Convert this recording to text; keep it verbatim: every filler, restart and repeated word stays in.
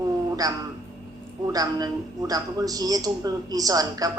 ปู่ดำ ปู่ดำนั่นปู่ดำเป็นคนขี่ยายทุ่มเป็นคนขี่ซ้อนกับ